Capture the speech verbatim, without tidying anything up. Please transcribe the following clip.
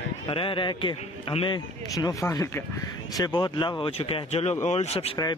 रह रह के हमें स्नोफॉल से बहुत लव हो चुका है। जो लोग ओल्ड सब्सक्राइब।